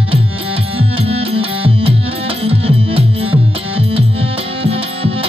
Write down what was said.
(no speech)